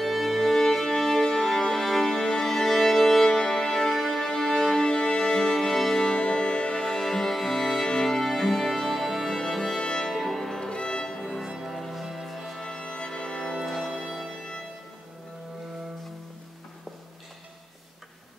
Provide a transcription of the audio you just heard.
(no speech)